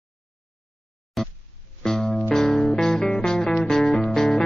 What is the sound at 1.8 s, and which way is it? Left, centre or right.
Music, centre.